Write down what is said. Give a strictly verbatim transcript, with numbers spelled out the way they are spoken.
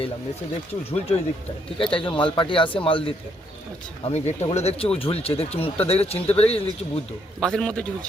এলাম, এসে দেখছি ও ঝুলছে ওই দিকটায়, ঠিক আছে? একজন মালপাটি আসে মাল দিতে। আচ্ছা। আমি গেটটা খুলে দেখছি ও ঝুলছে, দেখছি মুখটা দেখলে চিনতে পেরে গেছি, দেখছি বুদ্ধ। বাসের মধ্যে ঝুলছে।